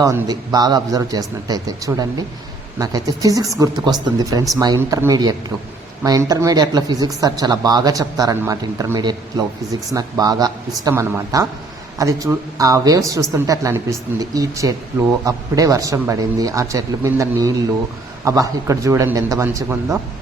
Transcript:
ఉంది బాగా అబ్జర్వ్ చేసినట్టయితే. చూడండి, నాకైతే ఫిజిక్స్ గుర్తుకొస్తుంది ఫ్రెండ్స్. మా ఇంటర్మీడియట్లో ఫిజిక్స్ సార్ చాలా బాగా చెప్తారనమాట. ఇంటర్మీడియట్లో ఫిజిక్స్ నాకు బాగా ఇష్టం అనమాట. అది ఆ వేవ్స్ చూస్తుంటే అట్లా అనిపిస్తుంది. ఈ చెట్లు, అప్పుడే వర్షం పడింది, ఆ చెట్ల మీద నీళ్ళు. అబ్బా ఇక్కడ చూడండి ఎంత మంచిగా ఉందో.